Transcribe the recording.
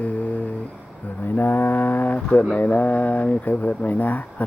ย เปิดไหมนะ เปิดไหมนะ มีใครเปิดไหมนะ เปิด